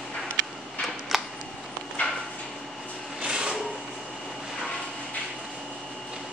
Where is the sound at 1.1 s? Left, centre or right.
Centre.